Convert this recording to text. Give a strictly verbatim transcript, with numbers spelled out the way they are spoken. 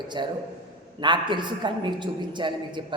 వచ్చారు. నాకు తెలుసు, కానీ మీకు చూపించాలి, మీకు చెప్పాలి.